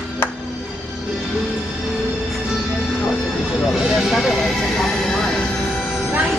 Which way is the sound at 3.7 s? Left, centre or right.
Centre.